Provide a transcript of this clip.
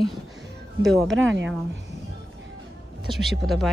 Było branie, no. Też mi się podoba.